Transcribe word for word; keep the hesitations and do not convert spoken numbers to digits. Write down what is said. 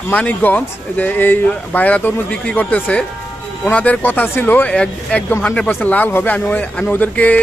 মানিকগঞ্জ, যে এই বাইরা তরমুজ বিক্রি করতেছে, ওনাদের কথা ছিল এক- একদম হান্ড্রেড পার্সেন্ট লাল হবে। আমি ওই- আমি ওদেরকে।